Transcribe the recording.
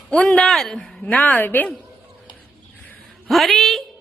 ઉંદર ના આવે બેન. હરી.